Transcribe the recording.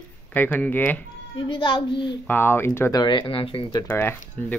ꯀꯩ ꯈꯨꯟꯒꯤ? ꯕꯤꯕꯤꯒꯥꯎꯒꯤ꯫ ꯋꯥꯎ, ꯏꯟꯇ꯭ꯔꯣ ꯇꯧꯔꯦ, ꯑꯉꯥꯡꯁꯤꯡ ꯏꯟꯇ꯭ꯔꯣ ꯇꯧꯔꯦ꯫